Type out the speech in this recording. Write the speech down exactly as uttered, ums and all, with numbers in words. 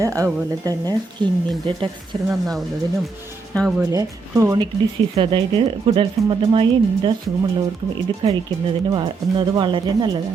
അതുപോലെ തന്നെ സ്കിന്നിൻ്റെ ടെക്സ്ചർ നന്നാവുന്നതിനും അതുപോലെ ക്രോണിക് ഡിസീസ്, അതായത് കുടൽ സംബന്ധമായ എന്ത് അസുഖമുള്ളവർക്കും ഇത് കഴിക്കുന്നതിന് എന്നത് വളരെ നല്ലതാണ്.